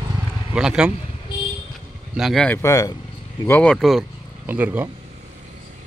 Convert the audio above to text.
வணக்கம். நாங்கள் இப்போ கோவா டூர் வந்திருக்கோம்.